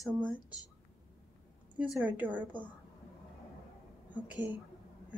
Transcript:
So much. These are adorable. Okay.